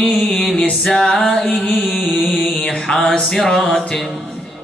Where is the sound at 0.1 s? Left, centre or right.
Left.